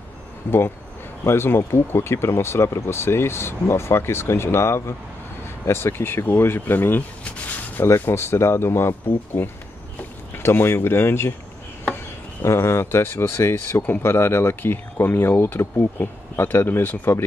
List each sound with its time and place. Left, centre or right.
0.5 s speech: left
8.0 s speech: left
12.4 s speech: left